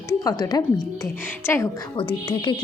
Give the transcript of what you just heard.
কতটা মিথ্যে। যাই হোক, ওদিক থেকে।